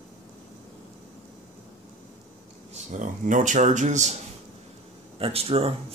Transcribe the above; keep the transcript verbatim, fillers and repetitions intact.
So no charges extra.